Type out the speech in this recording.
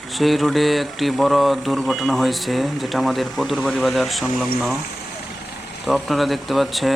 সেই রোডে একটি বড় দুর্ঘটনা হয়েছে, যেটা আমাদের পদুরবাড়ি বাজার সংলগ্ন। তো আপনারা দেখতে পাচ্ছেন।